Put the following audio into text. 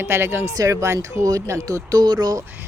Talagang servanthood, nagtuturo.